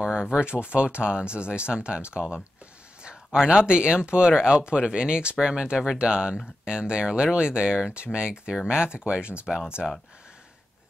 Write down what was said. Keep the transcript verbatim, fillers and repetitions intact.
Or virtual photons as they sometimes call them, are not the input or output of any experiment ever done, and they are literally there to make their math equations balance out.